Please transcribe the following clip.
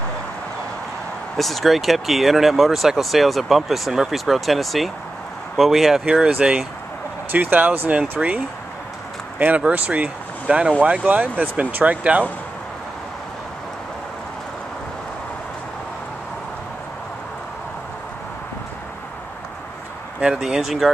This is Greg Kepke, Internet Motorcycle Sales at Bumpus in Murfreesboro, Tennessee. What we have here is a 2003 anniversary Dyna Wide Glide that's been triked out. Added the engine guard.